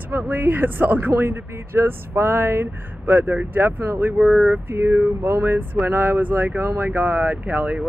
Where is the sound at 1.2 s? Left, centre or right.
Right.